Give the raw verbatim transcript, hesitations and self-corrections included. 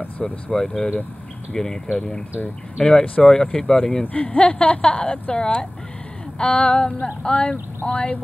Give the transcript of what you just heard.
That sort of swayed her to, to getting a K T M too. Anyway, sorry, I keep butting in. That's all right. Um, I, I.